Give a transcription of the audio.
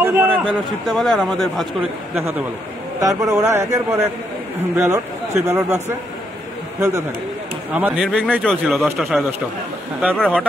একের পর এক ব্যালট ছিটতে বলে আর আমাদের ভাঁজ করে দেখাতে বলে। তারপরে ওরা একের পর এক ব্যালট সেই ব্যালট বাক্সে ফেলতে থাকে। আমার নির্বিঘ্নেই চলছিল 10টা 10:30। তারপরে হঠাৎ।